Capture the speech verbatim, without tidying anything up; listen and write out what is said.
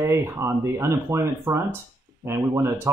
On the unemployment front, and we want to talk.